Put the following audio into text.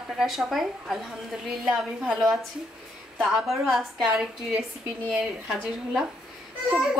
আপনারা সবাই? আলহামদুলিল্লাহ আমি ভালো আছি। তো আবারও আজকে আরেকটি রেসিপি নিয়ে হাজির হলাম। খুব